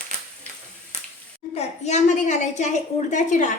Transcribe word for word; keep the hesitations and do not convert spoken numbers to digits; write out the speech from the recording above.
नंतर यामध्ये घालायची आहे उडदाची डाळ.